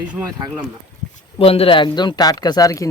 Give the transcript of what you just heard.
এই সময় থাকলাম না। বন্ধুরা একদম টাটকা চার।